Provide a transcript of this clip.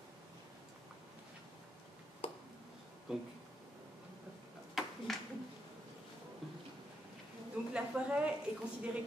Donc la forêt est considérée